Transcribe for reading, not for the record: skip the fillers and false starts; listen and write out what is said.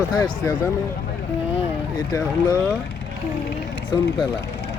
কোথায় এসছে জানো? এটা হলো সোনতলা।